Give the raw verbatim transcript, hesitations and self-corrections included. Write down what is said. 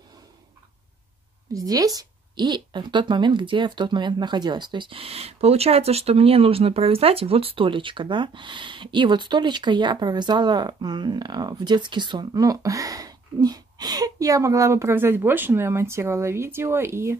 Здесь и в тот момент, где я в тот момент находилась. То есть получается, что мне нужно провязать вот столечко, да, и вот столечко я провязала в детский сон. Ну, я могла бы провязать больше, но я монтировала видео и